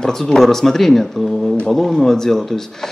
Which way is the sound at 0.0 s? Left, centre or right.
Centre.